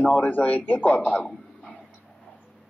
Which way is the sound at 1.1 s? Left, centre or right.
Centre.